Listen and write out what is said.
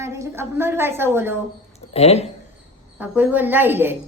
അപ്പൊ ഒരു വയസ്സാവുമല്ലോ. ഏ? അപ്പൊ ഒരു കൊല്ലായില്ലേ?